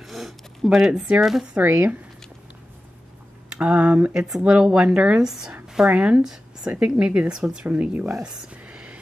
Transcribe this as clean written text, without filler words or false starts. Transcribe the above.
But it's 0 to 3. It's Little Wonders brand. So I think maybe this one's from the US.